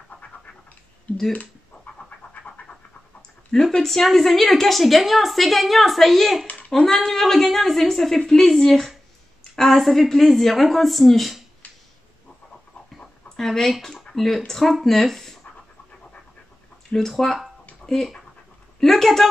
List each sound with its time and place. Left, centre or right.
2.0 s a sound: left
2.7 s dog: centre
3.7 s a woman's voice: centre
12.9 s a sound: centre
14.6 s a woman's voice: centre
16.9 s speech: left
17.9 s a woman's voice: centre